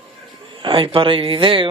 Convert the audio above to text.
Ahí para el video.